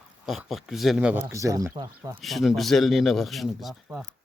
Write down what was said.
Bak bak güzelime bak güzelime. Bak, bak, bak, Şunun bak, güzelliğine bak şunun. Bak bak.